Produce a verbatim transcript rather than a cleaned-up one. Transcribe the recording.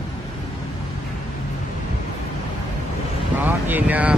Đó, nhìn.